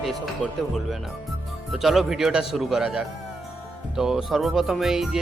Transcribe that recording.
এসব করতে ভুলবে না। তো চলো ভিডিওটা শুরু করা যাক। তো সর্বপ্রথমে এই যে